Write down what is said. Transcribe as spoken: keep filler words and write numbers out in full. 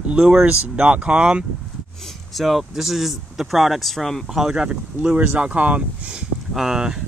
Lures dot com. So this is the products from holographic lures dot com. Uh,